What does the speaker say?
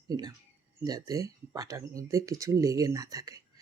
নিলাম, যাতে পাটার মধ্যে কিছু লেগে না থাকে।